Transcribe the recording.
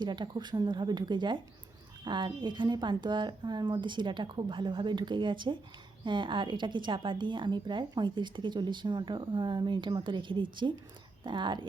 শিরাটা খুব সুন্দরভাবে ঢুকে যায়। আর এখানে পান্তুয়ার মধ্যে শিরাটা খুব ভালোভাবে ঢুকে গেছে। আর এটাকে চাপা দিয়ে আমি প্রায় 35 থেকে 40 মিনিটের মতো রেখে দিচ্ছি। আর।